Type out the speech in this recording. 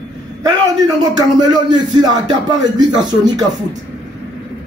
Eloko nini yango okangama? Eloko nini esila ata par église ya Soni Kafuti?